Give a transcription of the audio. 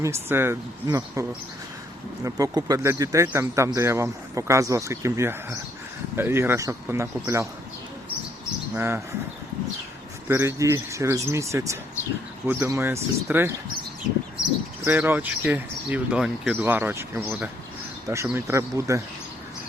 Місце, ну, покупка для дітей, там, де я вам показував, скільки я іграшок понакупляв. Впереді через місяць буде моєї сестри 3 рочки і в доньки 2 рочки буде. Так що мені треба буде.